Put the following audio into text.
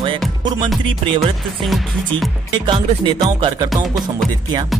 पूर्व मंत्री प्रियव्रत सिंह खींची ने कांग्रेस नेताओं कार्यकर्ताओं को संबोधित किया।